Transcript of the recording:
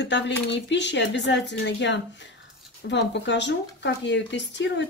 Приготовлении пищи обязательно я вам покажу, как я ее тестирую.